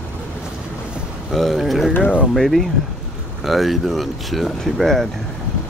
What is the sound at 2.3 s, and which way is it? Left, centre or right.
Speech, centre.